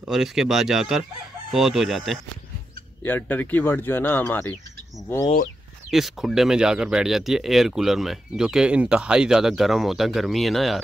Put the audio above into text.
और इसके बाद जाकर फौत हो जाते हैं। यार टर्की बर्ड जो है ना हमारी, वो इस खुड्डे में जाकर बैठ जाती है एयर कूलर में, जो कि इंतहाई ज़्यादा गर्म होता है, गर्मी है ना यार।